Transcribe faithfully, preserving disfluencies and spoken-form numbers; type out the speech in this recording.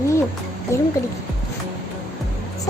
ஐயோ, எறும்பு கடிக்கு.